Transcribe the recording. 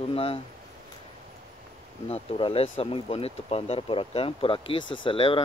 Una naturaleza muy bonito para andar por acá. Por aquí se celebra.